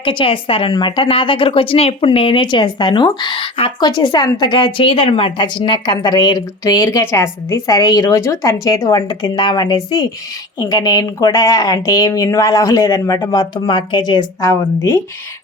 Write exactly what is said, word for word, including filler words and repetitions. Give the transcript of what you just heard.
చేస్తారనమాట. నా దగ్గరకు వచ్చినా ఎప్పుడు నేనే చేస్తాను. అక్క వచ్చేసి అంతగా చేయదనమాట. చిన్న అక్క అంత రేర్ రేర్గా చేస్తుంది. సరే, ఈరోజు తన చేతి వంట తిందామనేసి ఇంకా నేను కూడా అంటే ఏం ఇన్వాల్వ్ అవ్వలేదనమాట. మొత్తం మా అక్కే చేస్తూ ఉంది.